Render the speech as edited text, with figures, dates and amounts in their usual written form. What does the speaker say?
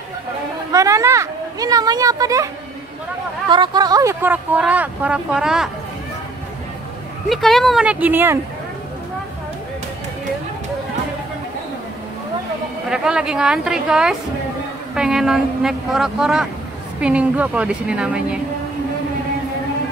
Mbak Nana, ini namanya apa deh? Kora-kora. Oh ya, kora-kora, kora-kora. Ini kalian mau naik ginian? Mereka lagi ngantri guys. Pengen naik kora-kora spinning 2 kalau di sini namanya.